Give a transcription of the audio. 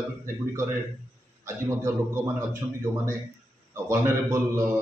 ସେଗୁଡ଼ିକରେ ଆଜି ମଧ୍ୟ ଲୋକମାନେ ଅଛନ୍ତି ଯେଉଁମାନେ ଭଲନେରେବଲ୍।